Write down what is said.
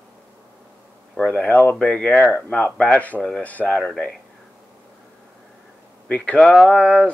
for the Hella Big Air at Mount Bachelor this Saturday. Because